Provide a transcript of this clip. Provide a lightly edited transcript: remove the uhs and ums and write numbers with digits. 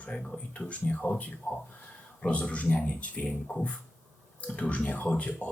I tu już nie chodzi o rozróżnianie dźwięków, tu już nie chodzi o